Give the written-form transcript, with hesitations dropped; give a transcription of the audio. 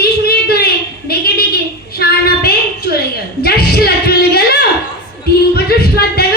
30 minute ধরে ডেকে ডেকে সাড়া না পেয়ে চলে গেল। যা শালা চলে গেল, 3 বছর শালা দেখা।